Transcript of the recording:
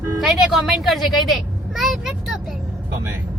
કહી દે, કોમેન્ટ કરજે, કહી દે. કમે.